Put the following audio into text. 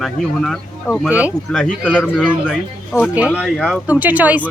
नाही होणार. तुम्हाला कुठलाही कलर मिळून जाईल, पण मला ह्या तुमच्या चॉईस.